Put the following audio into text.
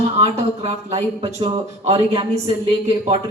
Art और craft live बच्चों origami से लेके पॉटरी।